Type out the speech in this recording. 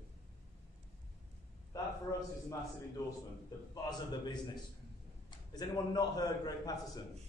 That for us is a massive endorsement, the buzz of the business. Has anyone not heard Greg Patterson?